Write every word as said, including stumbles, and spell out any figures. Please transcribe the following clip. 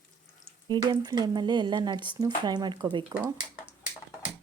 Medium ಫ್ಲೇಮಲ್ಲೇ ಎಲ್ಲ ನಟ್ಸ್ನು fry ಮಾಡ್ಕೋಬೇಕು.